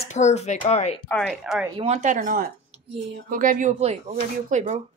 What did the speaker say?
Perfect. All right, all right, all right. You want that or not? Yeah. Go grab you a plate. Go grab you a plate, bro.